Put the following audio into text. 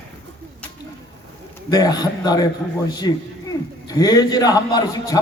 내 한 달에 두 번씩 돼지나 한 마리씩.